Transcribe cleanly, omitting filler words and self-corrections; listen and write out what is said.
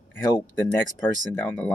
help the next person down the line.